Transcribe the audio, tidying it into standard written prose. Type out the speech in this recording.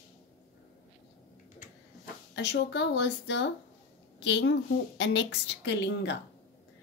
Ashoka was the king who annexed Kalinga.